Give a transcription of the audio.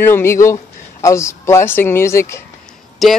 Omegle. I was blasting music, dancing.